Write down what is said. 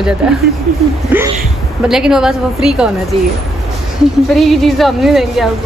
जाता है, लेकिन वो बस वो फ्री का होना चाहिए। फ्री की चीज़ तो हम नहीं देंगे आपको।